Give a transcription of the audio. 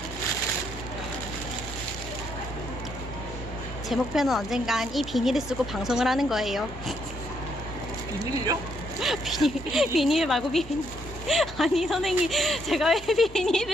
제 목표는 언젠간 이 비닐을 쓰고 방송을 하는 거예요. 비닐요? 비닐 말고 비닐. 아니 선생님, 제가 왜 비닐을.